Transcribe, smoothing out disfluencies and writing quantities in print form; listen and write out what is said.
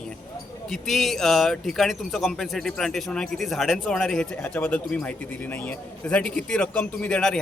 आहे. किती ठिकाणी तुमचं कॉम्पेन्सेटरी प्लांटेशन आहे, किती झाडांचं होणार आहे, ह्याच्याबद्दल तुम्ही माहिती दिली नाही आहे. त्यासाठी किती रक्कम तुम्ही देणार?